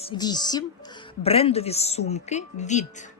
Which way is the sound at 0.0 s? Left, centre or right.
Centre.